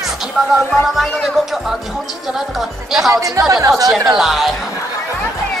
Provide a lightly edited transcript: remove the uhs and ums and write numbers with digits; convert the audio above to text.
隙間が埋まらないのでご協あ、日本人じゃないのか。你好，请大家到前面来。